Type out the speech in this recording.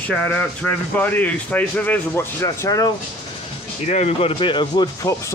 Shout out to everybody who stays with us and watches our channel. You know, we've got a bit of wood props.